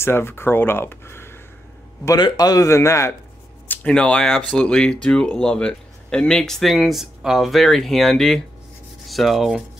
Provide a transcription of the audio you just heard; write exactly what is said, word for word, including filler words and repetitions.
Have curled up. But other than that, you know, I absolutely do love it. It makes things uh, very handy. So.